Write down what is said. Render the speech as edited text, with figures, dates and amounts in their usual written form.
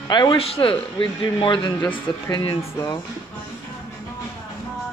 I wish that we'd do more than just opinions, though.